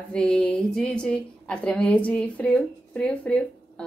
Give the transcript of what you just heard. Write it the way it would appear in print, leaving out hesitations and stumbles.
Verde de a tremer de frio, frio, frio.